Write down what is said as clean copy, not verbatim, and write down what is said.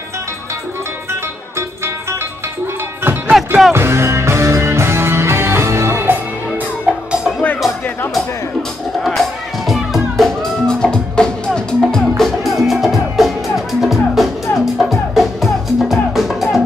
Let's go. You ain't gonna dance, I'ma dance. All right.